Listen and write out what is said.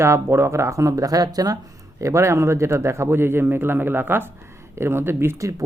বড় আকারে এখনও দেখা যাচ্ছে না। এবারে আপনাদের যেটা দেখাবো যে এই যে মেঘলা মেঘলা আকাশ, এর মধ্যে বৃষ্টির।